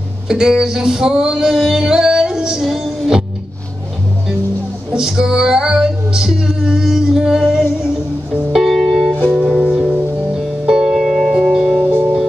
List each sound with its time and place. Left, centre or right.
0.3 s music: centre
4.9 s female singing: centre
8.5 s music: centre
9.3 s music: centre
10.3 s music: centre